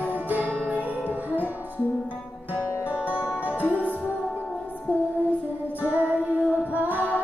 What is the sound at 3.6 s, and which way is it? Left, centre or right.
Music, right.